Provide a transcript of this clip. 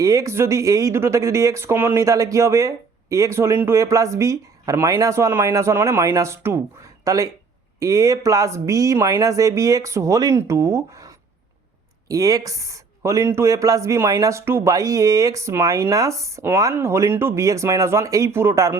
X যদি এই দুটো থেকে যদি এক্স কমন নিই, তাহলে কী হবে? X whole into a plus b, R minus one minus one মানে মাইনাস টু। তাহলে a plus b minus a b x whole into x whole into a plus b minus two by a x minus one whole into b x minus one, এই পুরো term.